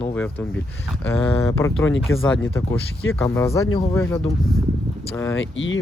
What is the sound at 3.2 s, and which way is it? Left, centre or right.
Speech, centre.